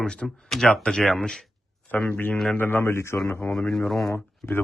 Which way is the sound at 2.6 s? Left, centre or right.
Left.